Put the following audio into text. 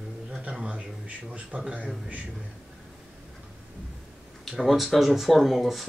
Затормаживающими, успокаивающими. А вот, скажем, формула.